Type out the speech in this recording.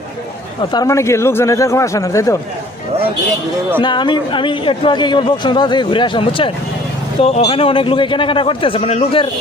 ও, তার মানে কি লোকজন এরকম আসে না, তাই তো? না, আমি আমি একটু আগে কেবল বক্সন বাজার থেকে ঘুরে আসলাম, বুঝছেন তো? ওখানে অনেক লোকে কেনাকাটা করতেছে, মানে লোকের।